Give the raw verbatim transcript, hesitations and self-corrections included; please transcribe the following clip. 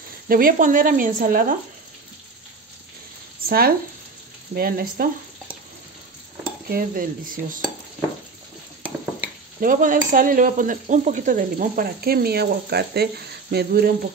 Le voy a poner a mi ensalada sal. Vean esto. Qué delicioso. Le voy a poner sal y le voy a poner un poquito de limón para que mi aguacate me dure un poquito.